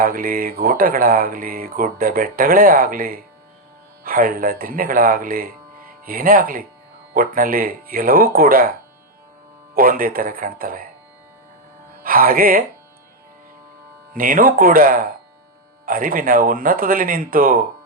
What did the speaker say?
ಆಗಲಿ, ಗೂಟಗಳಾಗಲಿ, ಗುಡ್ಡ ಬೆಟ್ಟಗಳೇ ಆಗಲಿ, ಹಳ್ಳ ದಿಣ್ಣೆಗಳಾಗಲಿ, ಏನೇ ಆಗಲಿ, ಒಟ್ಟಿನಲ್ಲಿ ಎಲ್ಲವೂ ಕೂಡ ಒಂದೇ ಥರ ಕಾಣ್ತವೆ. ಹಾಗೆ ನೀನೂ ಕೂಡ ಅರಿವಿನ ಉನ್ನತದಲ್ಲಿ ನಿಂತು.